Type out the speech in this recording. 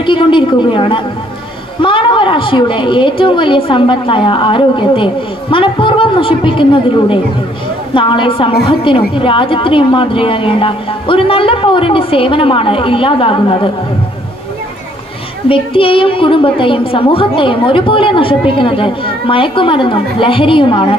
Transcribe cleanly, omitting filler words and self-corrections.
ക്കൊണ്ടിരിക്കുകയാണ്. മാനവരാശിയുടെ ഏറ്റവും വലിയ സമ്പത്തായ ആരോഗ്യത്തെ മനഃപൂർവ്വം നശിപ്പിക്കുന്നതിലൂടെ നാളെ സമൂഹത്തിനും രാജ്യത്തിനും മാതൃകയാകേണ്ട ഒരു നല്ല പൗരന്റെ സേവനമാണ് ഇല്ലാതാകുന്നത്. വ്യക്തിയെയും കുടുംബത്തെയും സമൂഹത്തെയും ഒരുപോലെ നശിപ്പിക്കുന്നത് മയക്കുമരുന്നും ലഹരിയുമാണ്.